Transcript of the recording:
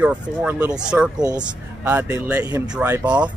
Or four little circles, they let him drive off.